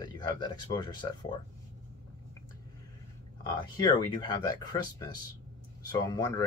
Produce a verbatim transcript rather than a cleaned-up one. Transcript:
That you have that exposure set for. Uh, here we do have that crispness, so I'm wondering.